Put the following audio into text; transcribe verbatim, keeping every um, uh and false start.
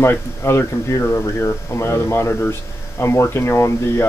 My other computer over here on my other monitors, I'm working on the. Uh,